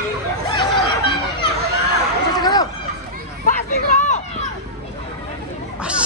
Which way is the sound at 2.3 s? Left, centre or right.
Centre.